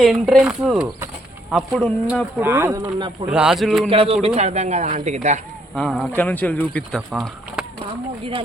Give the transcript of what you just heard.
Entrance అప్పుడు ఉన్నప్పుడు, రాజులు ఉన్నప్పుడు. రాజులు ఉన్నప్పుడు. అర్థం కదా ఆంటీకి దా. అక్కడ నుంచి వెళ్ళి చూపిస్తా.